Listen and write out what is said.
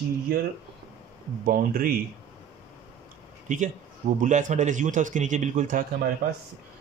Boundary, ठीक है, वो बुला एथमॉइडालिस यूँ था, उसके नीचे बिल्कुल था कि हमारे पास।